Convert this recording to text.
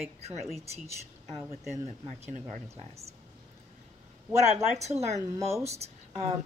Currently teach within my kindergarten class. What I'd like to learn most